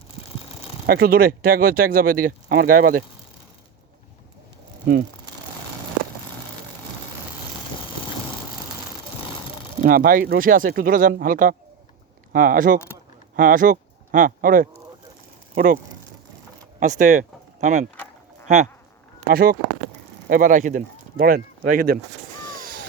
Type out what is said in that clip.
একটু দূরে, tag tag যাবে এদিকে, আমার গায়ে বাঁধে। হুম, হ্যাঁ ভাই রশি আছে, একটু দূরে যান হালকা। হ্যাঁ আসুক, হ্যাঁ আসুক, হ্যাঁ ওরে উঠুক, আস্তে থামেন। হ্যাঁ আসুক, এবার রাখি দেন, ধরেন রেখে দেন।